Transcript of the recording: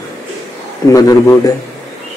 Motherboard है।